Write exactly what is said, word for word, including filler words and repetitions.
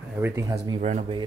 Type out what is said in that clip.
Everything has been renovated.